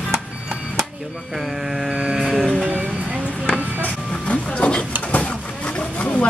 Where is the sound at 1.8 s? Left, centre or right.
Centre.